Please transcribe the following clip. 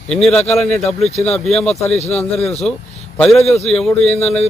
ఎన్ని రకాలైన డబ్బులు ఇచ్చినా, బియ్యం బత్తాలు ఇచ్చినా అందరూ తెలుసు, ప్రజలకు తెలుసు ఎవడు ఏందన్నది.